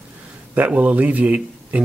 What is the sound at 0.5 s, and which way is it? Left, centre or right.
Speech, right.